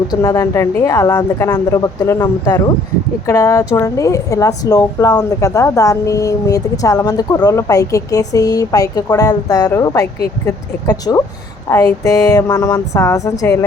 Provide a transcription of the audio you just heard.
జరుగుతున్నదంటండి. అలా అందుకని అందరూ భక్తులు నమ్ముతారు. ఇక్కడ చూడండి, ఇలా స్లోప్ లా ఉంది కదా, దాన్ని మీదకి చాలా మంది కుర్రోళ్ళు పైకి ఎక్కేసి పైకి కూడా వెళ్తారు. పైకి ఎక్కచ్చు. అయితే మనం అంత సాహసం చేయలేం.